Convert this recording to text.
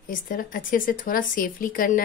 इस तरह अच्छे से थोड़ा सेफली करना।